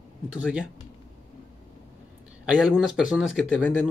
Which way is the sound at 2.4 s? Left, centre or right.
Centre.